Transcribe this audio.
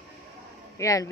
Yan.